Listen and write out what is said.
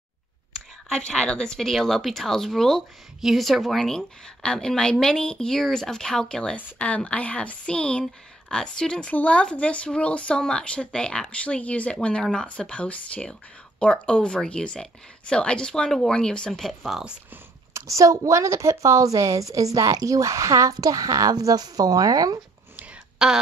I've titled this video L'Hopital's Rule, User Warning. In my many years of calculus, I have seen students love this rule so much that they actually use it when they're not supposed to, or overuse it. So I just wanted to warn you of some pitfalls. So one of the pitfalls is that you have to have the form.